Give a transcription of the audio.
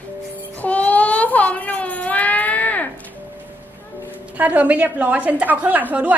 ครูผมหนูอ่ะ ถ้าเธอไม่เรียบร้อย ฉันจะเอาข้างหลังเธอด้วย